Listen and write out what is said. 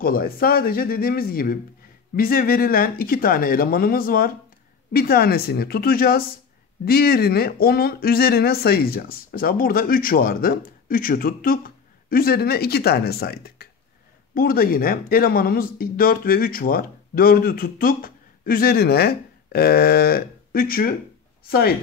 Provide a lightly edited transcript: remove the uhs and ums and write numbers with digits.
Kolay. Sadece dediğimiz gibi bize verilen iki tane elemanımız var. Bir tanesini tutacağız. Diğerini onun üzerine sayacağız. Mesela burada 3 vardı. 3'ü tuttuk. Üzerine 2 tane saydık. Burada yine elemanımız 4 ve 3 var. 4'ü tuttuk. Üzerine 3'ü saydık.